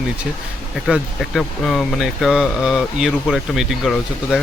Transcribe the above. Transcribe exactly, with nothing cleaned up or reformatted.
নিচ্ছে। একটা একটা মানে একটা ইয়ের উপর একটা মিটিং করা হচ্ছে। তো দেখা।